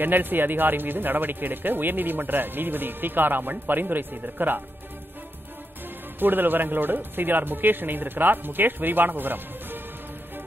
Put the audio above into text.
NLC அதிகாரி மீது நடவடிக்கை எடுக்க உயர்நீதிமன்ற நீதிபதி டீக்காராமன் பரிந்துரை செய்திருக்கிறார். கூடுதல் விவரங்களோடு செய்தியாளர் முகேஷ் இணைந்திருக்கிறார். முகேஷ், விரிவான விவரம்.